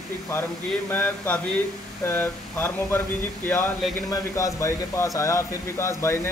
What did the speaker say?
Farm की मैं काफ़ी फार्मों पर विजिट किया, लेकिन मैं विकास भाई के पास आया। फिर विकास भाई ने।